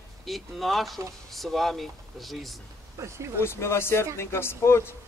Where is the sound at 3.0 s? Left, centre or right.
Right.